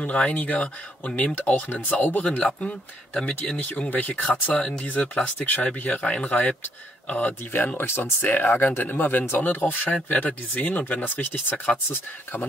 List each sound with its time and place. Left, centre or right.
0.0 s speech: left
2.3 s speech: left
3.5 s speech: left
4.6 s speech: centre
4.8 s speech: left
7.5 s speech: left